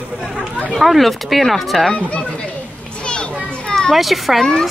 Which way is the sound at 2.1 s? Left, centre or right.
Left.